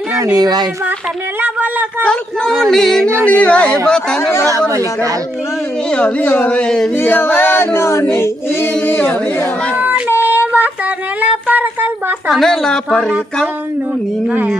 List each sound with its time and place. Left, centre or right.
0.1 s speech: right
1.4 s speech: right
2.0 s speech: centre
3.3 s speech: centre
4.2 s speech: left
4.5 s speech: right
5.9 s speech: centre
7.0 s speech: left
9.8 s child singing: right
11.1 s a sound: centre
12.3 s speech: centre